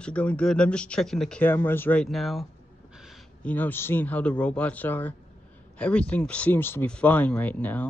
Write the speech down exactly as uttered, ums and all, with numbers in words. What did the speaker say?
It's going good. I'm just checking the cameras right now. You know, seeing how the robots are. Everything seems to be fine right now.